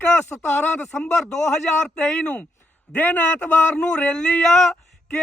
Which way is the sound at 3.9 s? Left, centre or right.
Centre.